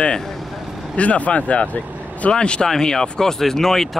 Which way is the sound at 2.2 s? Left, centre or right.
Left.